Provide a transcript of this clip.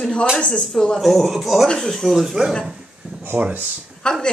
Even Horace is full of it. Oh, Horace is full as well. Horace. Hungry.